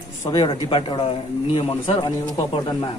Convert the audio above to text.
सबै एउटा डिपार्ट एउटा नियमअनुसार। अनि उपप्रधानमा।